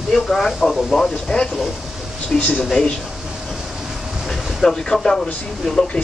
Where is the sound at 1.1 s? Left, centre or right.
Centre.